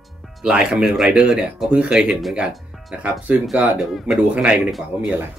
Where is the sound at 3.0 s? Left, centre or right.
Right.